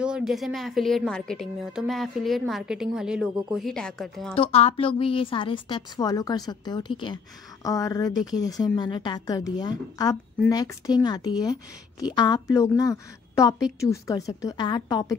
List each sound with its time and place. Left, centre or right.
0.0 s a woman's voice: centre
4.4 s a woman's voice: left